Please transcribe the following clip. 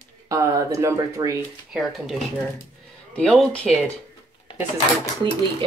The number 3 hair conditioner. The old kid, this is completely